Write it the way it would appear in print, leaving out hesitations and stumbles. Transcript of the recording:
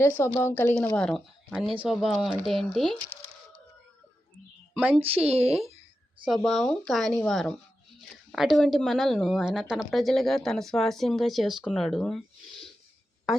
స్వభావం కలిగిన వారం. అన్య స్వభావం అంటే ఏంటి? మంచి స్వభావం కాని వారం. అటువంటి మనల్ని ఆయన తన ప్రజలుగా, తన స్వాస్యంగా చేసుకున్నాడు. ఆ.